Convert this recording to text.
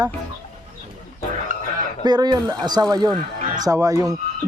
Pero yun, asawa yun. Asawa yung.